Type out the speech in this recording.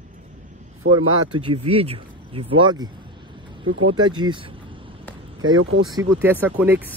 Formato de vídeo, de vlog, por conta disso. Que aí eu consigo ter essa conexão.